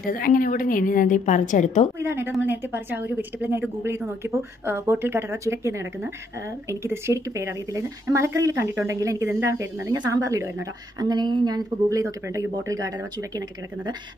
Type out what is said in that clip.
അങ്ങനെ ഉടനെ തന്നെ ഞാൻ പറിച്ചെടുത്തു. ഇതാണ് കേട്ടോ നമ്മൾ നേരത്തെ പറിച്ച ആ ഒരു വെജിറ്റബിൾ. ഞാൻ ഇത് ഗൂഗിൾ ചെയ്ത് നോക്കിയപ്പോൾ ബോട്ടിൽ ഗാർഡ് അഥവാ ചുരക്കി എന്ന് കിടക്കുന്ന, എനിക്കിത് ശരിക്കും പേരറിയത്തില്ല. ഞാൻ മലക്കറിയിൽ കണ്ടിട്ടുണ്ടെങ്കിൽ എനിക്കിത് എന്താണ് പേരുന്നത്, ഞാൻ സാമ്പാറിലിടുമായിരുന്നു കേട്ടോ. അങ്ങനെ ഞാനിപ്പോൾ ഗൂഗിൾ ചെയ്ത് നോക്കിയപ്പോഴുണ്ട് ഈ ബോട്ടിൽ ഗാർഡ് അഥവാ ചുരക്കി എന്നൊക്കെ കിടക്കുന്നത്.